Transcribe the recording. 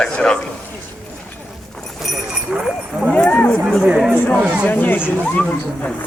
Tak zrobił.